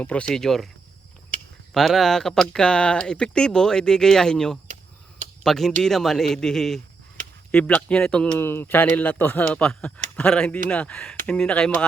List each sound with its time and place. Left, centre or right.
0.0 s speech: centre
1.7 s speech: centre